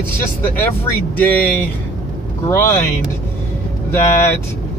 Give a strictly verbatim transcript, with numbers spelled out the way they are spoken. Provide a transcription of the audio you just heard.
It's just the everyday grind that